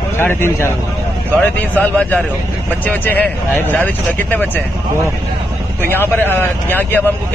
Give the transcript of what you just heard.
3.5 साल। 3.5 साल बाद जा रहे हो। बच्चे बच्चे हैं? शादीशुदा? कितने बच्चे हैं? तो यहाँ पर यहाँ की आवाम को।